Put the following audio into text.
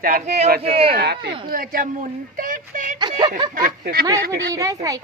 จารย์ โอเคโอเค เพื่อจะสตาร์ทติด เพื่อจะหมุนเต๊กเต๊ก ไม่พอดีได้ใส่